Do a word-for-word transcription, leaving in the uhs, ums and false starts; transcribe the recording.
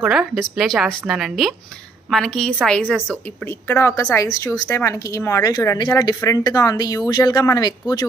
కూడా డిస్ప్లే చేస్తున్నానండి. మనకి సైజెస్ ఇప్పుడు ఇక్కడ ఒక సైజ్ చూస్తే మనకి ఈ మోడల్ చూడండి, చాలా డిఫరెంట్గా ఉంది. యూజువల్గా మనం ఎక్కువ చూ.